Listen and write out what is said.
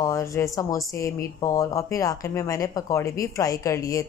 और समोसे, meet ball और फिर आखिर में मैंने पकौड़े भी फ्राई कर लिए।